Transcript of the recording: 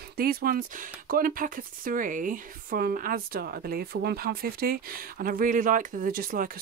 These ones got in a pack of 3 from Asda, I believe, for £1.50, and I really like that they're just like a